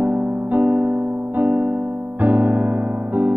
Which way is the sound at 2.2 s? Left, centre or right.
Right.